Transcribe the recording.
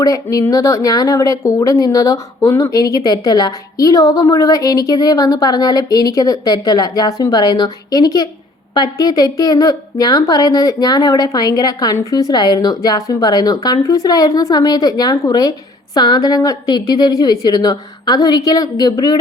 നിന്നതോ ഞാൻ അവിടെ കൂടെ നിന്നതോ ഒന്നും എനിക്ക് തെറ്റല്ല. ഈ ലോകം മുഴുവൻ എനിക്കെതിരെ വന്ന് പറഞ്ഞാലും എനിക്കത് തെറ്റല്ല. ജാസ്മിൻ പറയുന്നു. എനിക്ക് പറ്റിയ തെറ്റ് എന്ന് ഞാൻ പറയുന്നത് ഞാൻ അവിടെ ഭയങ്കര കൺഫ്യൂസ്ഡ് ആയിരുന്നു. ജാസ്മിൻ പറയുന്നു. കൺഫ്യൂസ്ഡ് ആയിരുന്ന സമയത്ത് ഞാൻ കുറേ സാധനങ്ങൾ തെറ്റിദ്ധരിച്ചു വെച്ചിരുന്നു. അതൊരിക്കലും ഗബ്രിയുടെ